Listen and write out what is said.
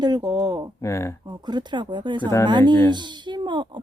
힘들고 네. 그렇더라고요. 그래서 많이 그다음에 이제 심어.